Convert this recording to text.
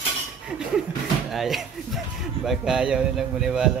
Ay, baka ayaw nilang maniwala.